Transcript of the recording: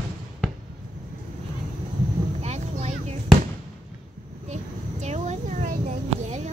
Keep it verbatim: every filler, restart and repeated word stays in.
That's why there, there, there was a red and yellow.